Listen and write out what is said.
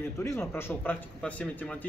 Туризма, прошел практику по всем тематическим.